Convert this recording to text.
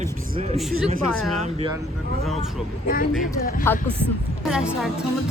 Üşüdük Bize hizmet bayağı. etmeyen bir yerde neden oturalım? Değil mi? Haklısın. Arkadaşlar, tamı.